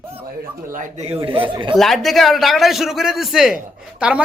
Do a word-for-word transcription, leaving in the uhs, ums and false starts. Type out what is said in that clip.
ভাই, ওটা আপনার লাইট দেখে উঠে গেছে। লাইট দেখে আর টাকাটাই শুরু করে দিচ্ছে, তার মানে।